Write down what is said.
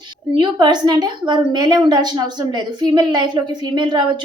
New person అంటే వారు మేలే ఉండాల్సిన అవసరం లేదు. ఫీమేల్ లైఫ్లోకి ఫీమేల్ రావచ్చు.